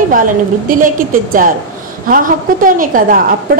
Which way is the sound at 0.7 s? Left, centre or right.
Right.